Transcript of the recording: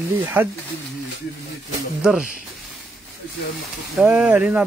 اللي حد الدرج. علينا.